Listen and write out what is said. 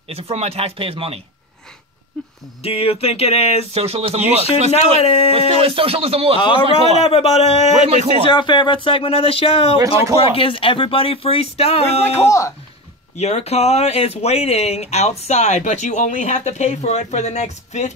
Is it from my taxpayers' money? Do you think it is? You Socialism works. Let's do should know it is. Let's do it. Socialism works. All right, everybody. This is your favorite segment of the show. Oprah gives everybody free stuff. Where's my car? Your car is waiting outside, but you only have to pay for it for the next